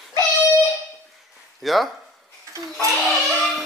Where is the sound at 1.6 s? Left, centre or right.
Centre.